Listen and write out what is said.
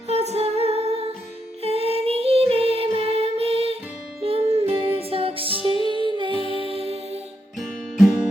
허전한 내 맘에 눈물 적시네.